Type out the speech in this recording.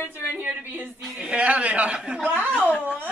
Are in here to be his DD. Yeah, they are. Wow.